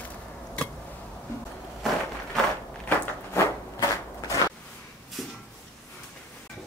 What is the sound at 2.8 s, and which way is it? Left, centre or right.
Walk, left.